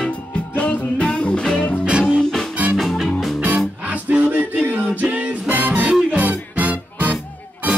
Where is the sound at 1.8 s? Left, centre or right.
Centre.